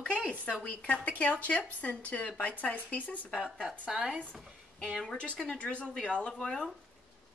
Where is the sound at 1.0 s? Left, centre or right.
Left.